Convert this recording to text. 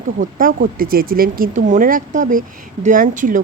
হত্যাও করতে চেয়েছিলেন। কিন্তু মনে রাখতে হবে, দয়ান ছিল।